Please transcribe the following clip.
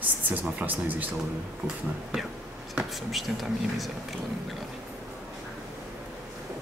Se dissesse uma frase que não existe, ele puf, não é? Yeah. Vamos tentar minimizar o problema agora.